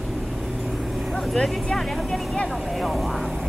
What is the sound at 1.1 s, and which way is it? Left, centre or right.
Vehicle, centre.